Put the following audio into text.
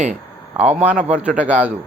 అవమానపరచుట కాదు.